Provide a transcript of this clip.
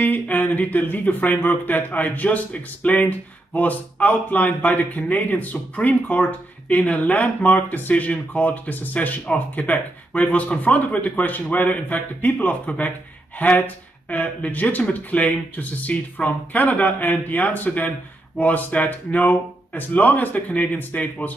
And indeed the legal framework that I just explained was outlined by the Canadian Supreme Court in a landmark decision called the Secession of Quebec, where it was confronted with the question whether in fact the people of Quebec had a legitimate claim to secede from Canada, and the answer then was that no, as long as the Canadian state was